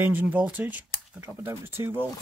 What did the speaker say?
Change in voltage. If I drop it down to 2 volts.